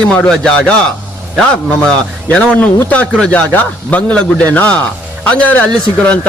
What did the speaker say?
ಮಾಡುವ ಜಾಗ, ನಮ್ಮ ಹೆಣವನ್ನು ಊತಾಕಿರೋ ಜಾಗ ಬಂಗ್ಲಗುಡ್ಡೆನಾ? ಹಂಗಾದ್ರೆ ಅಲ್ಲಿ ಸಿಕ್ಕಿರುವಂತ.